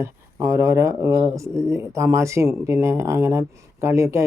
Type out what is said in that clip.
ഓരോരോ തമാശയും പിന്നെ അങ്ങനെ കളിയൊക്കെ.